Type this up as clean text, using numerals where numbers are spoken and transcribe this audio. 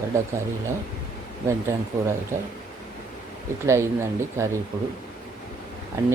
గడ్డ కర్రీలో మెంతం కూర ఇట్లా అయిందండి కర్రీ. ఇప్పుడు అన్నీ.